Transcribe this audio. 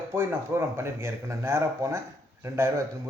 போய் நான் ப்ரோக்ராம் பண்ணியிருக்கேன் ஏற்கனவே. நேராக போனேன், 2000 எடுத்துன்னு.